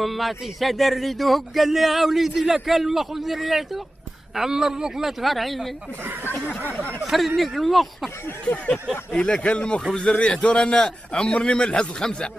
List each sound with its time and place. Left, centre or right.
0.0 s speech: centre
4.4 s speech: centre
5.2 s speech: centre
7.1 s speech: centre
9.1 s a man's voice: left